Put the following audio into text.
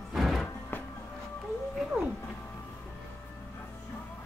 What are you doing?